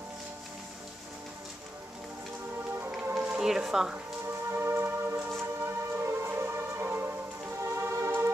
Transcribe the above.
Beautiful.